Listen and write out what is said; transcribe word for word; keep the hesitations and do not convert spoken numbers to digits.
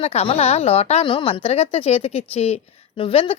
కమల లోటాను మంత్రగత్తె చేతికిచ్చి, నువ్వెందుకు?